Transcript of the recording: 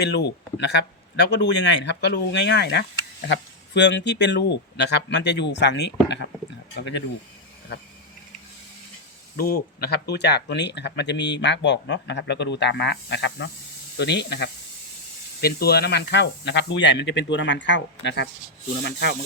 เป็นรูนะครับเราก็ดูยังไงนะครับ ก็ดูง่ายๆนะครับ เฟืองที่เป็นรูนะครับ มันจะอยู่ฝั่งนี้นะครับเราก็จะดูนะครับ ดูนะครับดูจากตัวนี้นะครับ มันจะมี mark บอกเนาะนะครับแล้วก็ดูตาม mark นะครับเนาะตัวนี้นะครับ เป็นตัวน้ำมันเข้านะครับรูใหญ่มันจะเป็นตัวน้ำมันเข้านะครับดูน้ำมันเข้ามัน